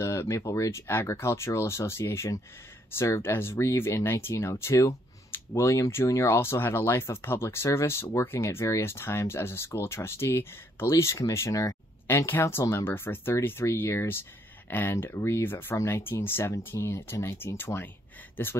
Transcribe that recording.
The Mapleridge Agricultural Association, served as Reeve in 1902. William Jr. also had a life of public service, working at various times as a school trustee, police commissioner, and council member for 33 years, and Reeve from 1917 to 1920. This